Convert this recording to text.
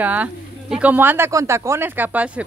Y como anda con tacones, capaz.